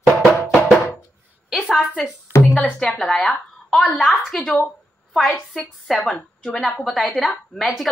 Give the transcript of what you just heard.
इस हाथ से सिंगल स्टेप लगाया और लास्ट के जो 5 6 7 जो मैंने आपको बताए थे ना मैजिकल।